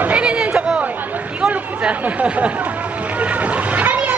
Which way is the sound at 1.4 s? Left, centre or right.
Right.